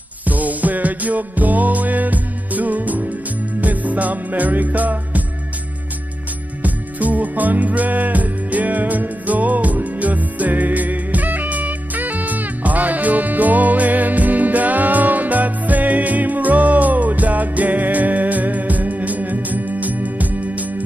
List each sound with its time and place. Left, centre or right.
0.3 s music: right
6.6 s music: right